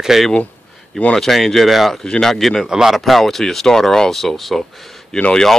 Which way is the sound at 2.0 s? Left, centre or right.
Centre.